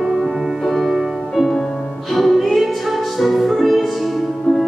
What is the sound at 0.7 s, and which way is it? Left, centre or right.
Music, centre.